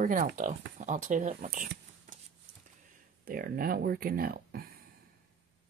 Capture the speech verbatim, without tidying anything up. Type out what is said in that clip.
Working out though, I'll tell you that much. They are not working out.